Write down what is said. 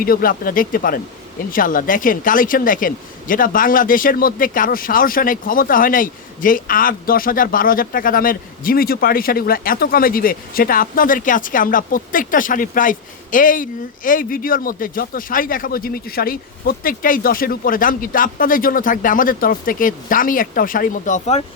ভিডিওগুলো আপনারা দেখতে পারেন ইনশাআল্লাহ। দেখেন কালেকশন দেখেন, যেটা বাংলাদেশের মধ্যে কারো সাহস হয় নাই, ক্ষমতা হয় নাই যে 8-10 হাজার 12 হাজার টাকা দামের Jimmy Choo party শাড়িগুলো এত কমে দিবে, সেটা আপনাদেরকে আজকে আমরা প্রত্যেকটা শাড়ির প্রাইস এই ভিডিওর মধ্যে যত শাড়ি দেখাবো জিমিচু শাড়ি প্রত্যেকটাই 10-এর উপরে দাম, কিন্তু আপনাদের জন্য থাকবে আমাদের তরফ থেকে দামি একটা শাড়ির মধ্যে অফার।